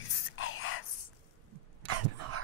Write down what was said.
ASMR.